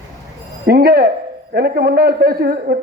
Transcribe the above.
இங்கே எனக்கு முன்னால் பேசி.